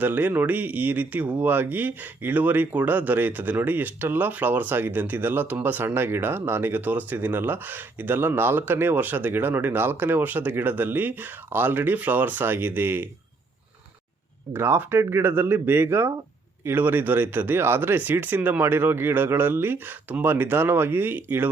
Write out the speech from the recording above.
ನೋಡಿ, ಈ ರೀತಿ ಹೂವಾಗಿ ಇಳುವರಿ ಕೂಡ ದೊರೆಯುತ್ತದೆ. ನೋಡಿ, ಎಷ್ಟೆಲ್ಲ ಫ್ಲವರ್ಸ್ ಆಗಿದೆ ಅಂತ. ಇದೆಲ್ಲ ತುಂಬ ಸಣ್ಣ ಗಿಡ, ನಾನೀಗ ತೋರಿಸ್ತಿದ್ದೀನಲ್ಲ, ಇದೆಲ್ಲ ನಾಲ್ಕನೇ ವರ್ಷದ ಗಿಡ. ನೋಡಿ, ನಾಲ್ಕನೇ ವರ್ಷದ ಗಿಡದಲ್ಲಿ ಆಲ್ರೆಡಿ ಫ್ಲವರ್ಸ್ ಆಗಿದೆ. ಗ್ರಾಫ್ಟೆಡ್ ಗಿಡದಲ್ಲಿ ಬೇಗ ಇಳುವರಿ ದೊರೆಯುತ್ತದೆ. ಆದರೆ ಸೀಡ್ಸಿಂದ ಮಾಡಿರೋ ಗಿಡಗಳಲ್ಲಿ ತುಂಬ ನಿಧಾನವಾಗಿ ಇಳುವರಿ.